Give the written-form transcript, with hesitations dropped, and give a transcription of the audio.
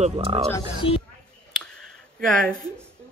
The vlog. Guys.